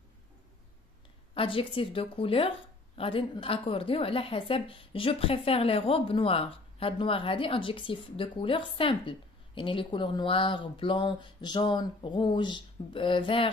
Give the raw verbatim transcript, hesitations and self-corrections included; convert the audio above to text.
Adjectif de couleur غادي ناكورديو على حسب. Je préfère les robes noires. هاد noir هادي adjectif de couleur simple، يعني les couleurs noir، blanc، jaune، rouge، vert.